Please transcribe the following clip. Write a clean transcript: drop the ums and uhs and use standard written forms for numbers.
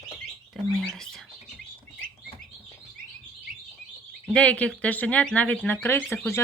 Втомилися. Деяких пташенят навіть на крильцях уже.